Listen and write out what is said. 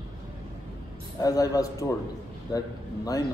As I was told that 9